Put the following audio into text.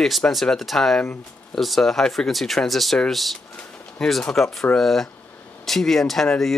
Expensive at the time. Those high frequency transistors. Here's a hookup for a TV antenna to